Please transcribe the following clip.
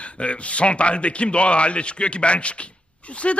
Son tahlilde kim doğal halde çıkıyor ki ben çıkayım? Şu Sedat.